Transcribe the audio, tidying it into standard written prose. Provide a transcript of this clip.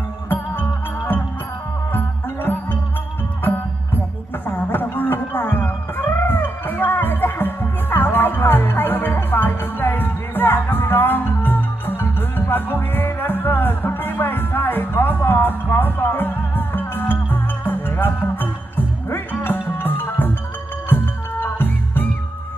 เอาละ แบบนี้พี่สาวก็จะว่าหรือเปล่า ไม่ว่าแล้วจ้ะพี่สาวไปก่อนไปเลย ฝ่ายหญิงในทีมงานครับพี่น้อง คือวันพรุ่งนี้แดนเซอร์ชุดนี้ไม่ใช่ขอบอกขอบอก นี่ครับ เฮ้ย